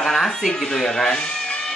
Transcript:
Akan asik gitu ya kan.